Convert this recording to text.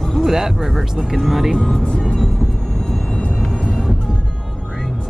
Ooh, that river's looking muddy. All the rain.